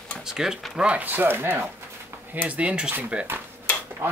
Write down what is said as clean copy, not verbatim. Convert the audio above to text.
That's good. Right, so now, here's the interesting bit. I